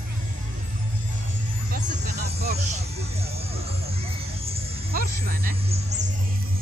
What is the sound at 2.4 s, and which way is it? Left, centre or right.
Speech, right.